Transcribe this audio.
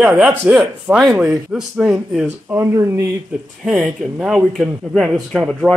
Yeah, that's it. Finally, this thing is underneath the tank, and now we can, now granted, this is kind of a dry